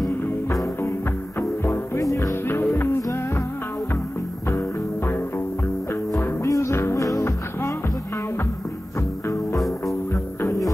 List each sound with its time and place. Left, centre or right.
2.0 s music: left
2.7 s music: left
4.5 s music: left
6.1 s music: left
6.7 s music: left
10.4 s music: left